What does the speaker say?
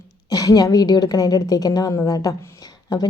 ഞാൻ വീഡിയോ എടുക്കണതിന്റെ അടുത്തേക്ക് തന്നെ വന്നതാട്ടോ. അപ്പോൾ.